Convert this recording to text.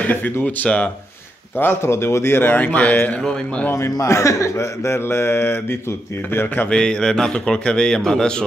Di fiducia. Tra l'altro devo dire anche l'uomo immagine di tutti, del Cavei, è nato col Cavei, ma adesso